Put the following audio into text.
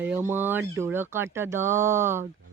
আমার ডোরা কাটা দাগ।